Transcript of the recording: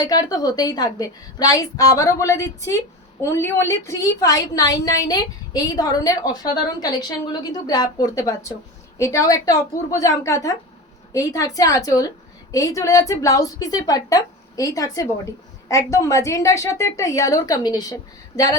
জয়কার তো হতেই থাকবে। প্রাইস আবারও বলে দিচ্ছি, অনলি 3599-এ এই ধরনের অসাধারণ কালেকশনগুলো কিন্তু গ্র্যাব করতে পারছো। এটাও একটা অপূর্ব জামকাঁথা। এই থাকছে আঁচল, এই চলে যাচ্ছে ব্লাউজ পিসের পার্টটা, এই থাকছে বডি। একদম মাজেন্ডার সাথে একটা ইয়েলোর কম্বিনেশন। যারা